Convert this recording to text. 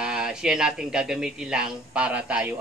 Siya natin gagamitin lang para tayo.